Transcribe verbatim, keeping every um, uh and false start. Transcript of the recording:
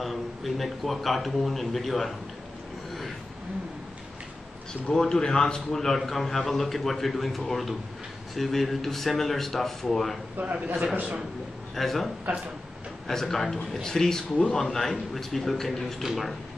Um, we'll make cartoon and video around it. Mm. So go to rehan school dot com, have a look at what we're doing for Urdu. So we'll do similar stuff for, For Arabic, as a cartoon. As a? Cartoon. As a cartoon. It's free school online, which people can use to learn.